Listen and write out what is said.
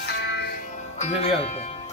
இது சரியாக இருக்கும்.